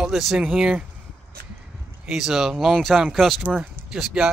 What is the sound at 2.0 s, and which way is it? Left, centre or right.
Speech, centre.